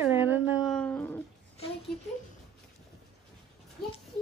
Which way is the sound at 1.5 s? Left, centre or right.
Left.